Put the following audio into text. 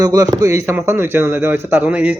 গুলো শুধু এই সামাসান ওই চ্যানেলে দেওয়া হয়েছে, তার জন্য এই।